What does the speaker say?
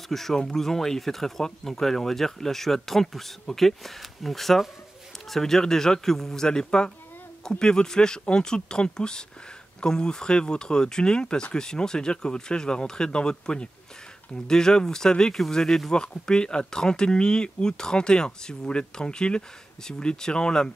Parce que je suis en blouson et il fait très froid. Donc allez, on va dire, là je suis à 30 pouces, ok. Donc ça veut dire déjà que vous n'allez pas couper votre flèche en dessous de 30 pouces quand vous ferez votre tuning, parce que sinon ça veut dire que votre flèche va rentrer dans votre poignet. Donc déjà vous savez que vous allez devoir couper à 30,5 ou 31 si vous voulez être tranquille et si vous voulez tirer en lame.